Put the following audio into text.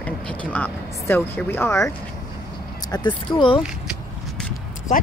And pick him up. So here we are at the school.